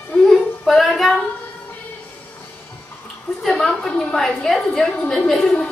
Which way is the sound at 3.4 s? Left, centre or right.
Centre.